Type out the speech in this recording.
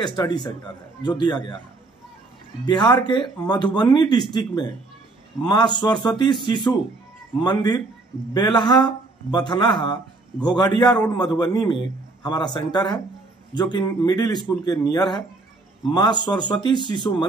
Study centre है जो दिया गया है। बिहार के मधुबनी डिस्ट्रिक्ट में मां सरस्वती शिशु मंदिर बेलहा बथनाहा घोघड़िया रोड मधुबनी में हमारा सेंटर है, जो कि मिडिल स्कूल के नियर है। मां सरस्वती शिशु।